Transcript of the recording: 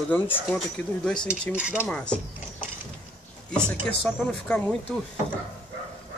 Tô dando desconto aqui dos 2 centímetros da massa. Isso aqui é só para não ficar muito.